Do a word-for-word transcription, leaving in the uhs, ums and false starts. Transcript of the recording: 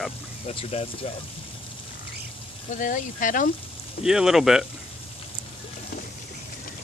That's your dad's job. Will they let you pet them? Yeah, a little bit.